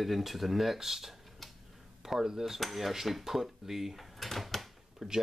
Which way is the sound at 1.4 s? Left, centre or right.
Centre.